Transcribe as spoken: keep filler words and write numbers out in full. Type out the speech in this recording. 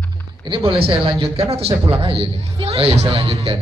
Ini boleh saya lanjutkan atau saya pulang aja nih? Oh iya, saya lanjutkan.